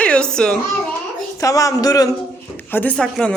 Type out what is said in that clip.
Arıyorsun. Evet. Tamam, durun. Hadi saklanın.